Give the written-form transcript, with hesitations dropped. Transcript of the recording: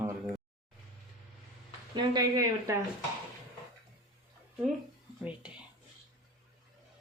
ഞാൻ കൈ കൈ വിട്ടാ. വെയിറ്റ്.